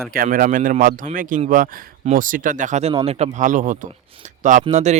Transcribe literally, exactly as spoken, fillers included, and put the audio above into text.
ক্যামেরাম্যানের মাধ্যমে কিংবা মসজিদটা দেখাতেন, অনেকটা ভালো হতো। তো আপনাদের।